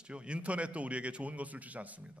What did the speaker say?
인터넷도 우리에게 좋은 것을 주지 않습니다.